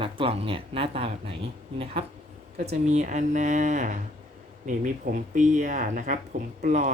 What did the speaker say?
ละกล่องเนี่ยหน้าตาแบบไหนนี่นะครับ ก็จะมีอันนา นี่มีผมเปียนะครับ ผมปล่